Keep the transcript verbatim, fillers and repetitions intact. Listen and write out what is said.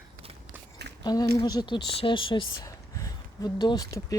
Але може, тут ще щось в доступі.